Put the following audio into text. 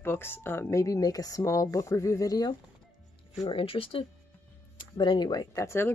Books, maybe make a small book review video if you are interested. But anyway, that's another.